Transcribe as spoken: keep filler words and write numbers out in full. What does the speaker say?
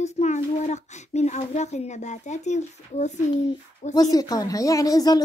يصنع الورق من أوراق النباتات وسيقانها. يعني إذا.